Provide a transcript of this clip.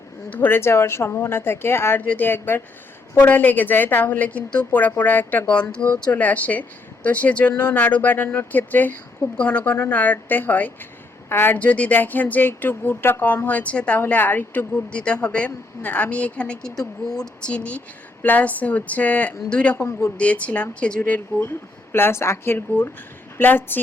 ধরে যাওয়ার সম্ভাবনা থাকে। আর যদি একবার পোড়া লেগে যায় তাহলে কিন্তু পোড়া পোড়া একটা গন্ধ চলে আসে। তো সেজন্য নাড়ু বানানোর ক্ষেত্রে খুব ঘন ঘন নাড়তে হয়। আর যদি দেখেন যে একটু গুড়টা কম হয়েছে তাহলে আর একটু গুড় দিতে হবে। আমি এখানে কিন্তু গুড়, চিনি প্লাস হচ্ছে দুই রকম গুড় দিয়েছিলাম, খেজুরের গুড় প্লাস আখের গুড় প্লাস।